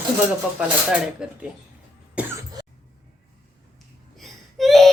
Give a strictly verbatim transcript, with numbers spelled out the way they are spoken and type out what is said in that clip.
बघा, पप्पाला चाड्या करते.